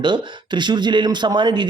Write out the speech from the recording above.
തൃശൂർ ജില്ലയിലും സമാന രീതിയിൽ.